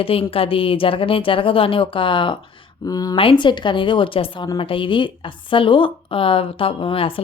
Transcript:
ఇంకా అది జరగనే జరగదు అనే ఒక మైండ్ సెట్కి అనేది వచ్చేస్తాం అనమాట. ఇది అస్సలు.